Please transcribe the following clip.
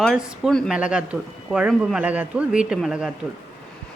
1/4 spoon மிளகாத்தூள், குழம்பு மிளகாத்தூள், வீட்டு மிளகாத்தூள்.